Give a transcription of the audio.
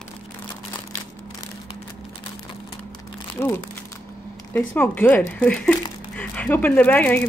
Ooh, they smell good. I opened the bag and I can